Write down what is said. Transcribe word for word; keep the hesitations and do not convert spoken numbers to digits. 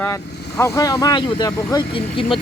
เขาเคยเอามาอยู่แต่บ่เคยกินกินมา.